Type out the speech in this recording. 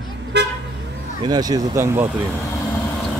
Yana shu Zatan Botir.